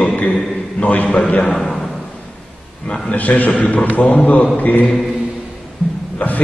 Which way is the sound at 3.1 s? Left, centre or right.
Left.